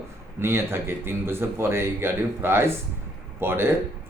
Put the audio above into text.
নিয়ে থাকে। 3 বছর পরে এই গাড়ির প্রাইস পড়ে।